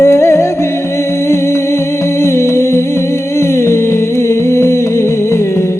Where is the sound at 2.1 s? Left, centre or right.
Left.